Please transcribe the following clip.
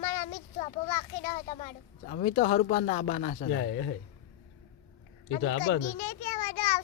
અમે ચોપો વાંકી દો તમારો. અમે તો હરુપાન ના આબાના છે. એ તો આબા કદી નહીં પહેરવાનો.